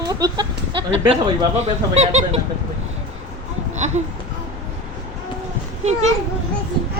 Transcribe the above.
আমি ব্যথা পাই বাবা, ব্যথা পাই, আর না, ব্যথা পাই।